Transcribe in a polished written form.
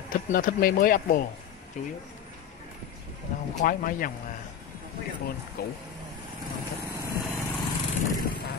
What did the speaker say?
Nó thích máy mới Apple chủ yếu, nó không khoái mấy dòng iPhone cũ. Nó không thích.